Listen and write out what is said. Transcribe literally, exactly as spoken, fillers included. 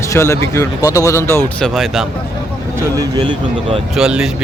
হলে বিক্রি করবেন। কত পর্যন্ত উঠছে ভাই দাম? চল্লিশ বিয়াল্লিশ পর্যন্ত কয়। চুয়াল্লিশ।